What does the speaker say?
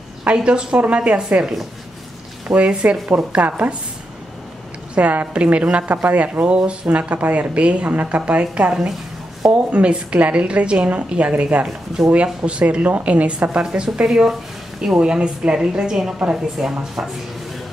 Hay dos formas de hacerlo. Puede ser por capas, o sea, primero una capa de arroz, una capa de arveja, una capa de carne, o mezclar el relleno y agregarlo. Yo voy a cocerlo en esta parte superior y voy a mezclar el relleno para que sea más fácil.